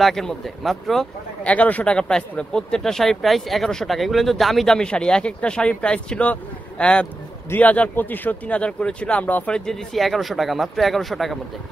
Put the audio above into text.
ব্ল্যাকের মধ্যে মাত্র 1100 টাকা প্রাইস পড়ে। প্রত্যেকটা শাড়ির প্রাইস 1100 টাকা। এগুলো কিন্তু দামি দামি শাড়ি, এক একটা শাড়ির প্রাইস ছিল 2000, 2500, 3000 করেছিল, আমরা অফারে দিয়ে দিচ্ছি 1100 টাকা, মাত্র 1100 টাকার মধ্যে।